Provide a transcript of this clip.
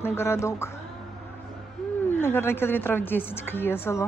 Городок. Наверное, километров 10 к Езоло.